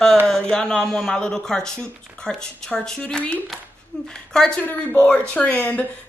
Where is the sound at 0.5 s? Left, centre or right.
Centre.